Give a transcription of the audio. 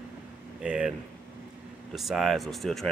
And the sides are still